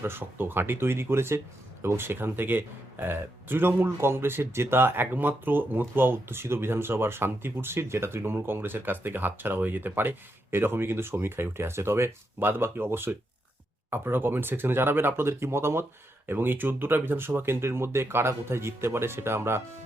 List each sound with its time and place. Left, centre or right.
0.0 s speech: right